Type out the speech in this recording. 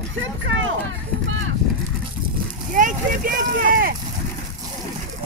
Szybko! Pięknie, pięknie!